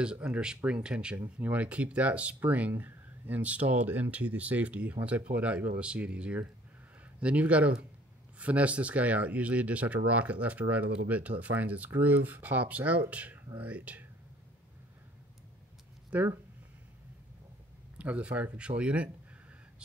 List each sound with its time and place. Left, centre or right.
0.0 s speech: centre
1.1 s speech: right
16.1 s speech: centre
17.9 s speech: centre